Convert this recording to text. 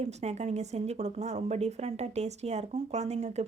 ஸ்நாக்காக நீங்கள் செஞ்சு கொடுக்கலாம். ரொம்ப டிஃப்ரெண்ட்டாக டேஸ்டியாக இருக்கும். குழந்தைங்களுக்கு.